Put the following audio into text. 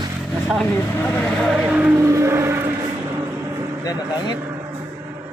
Nasangit. Yan, nasangit.